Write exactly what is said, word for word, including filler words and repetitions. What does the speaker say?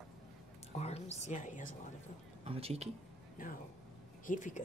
Arms? Yeah, he has a lot of them. On the cheeky? No. He'd be good.